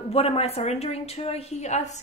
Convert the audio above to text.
What am I surrendering to, I hear you ask?